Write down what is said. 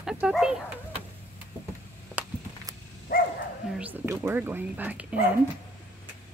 Hi, puppy. There's the door going back in.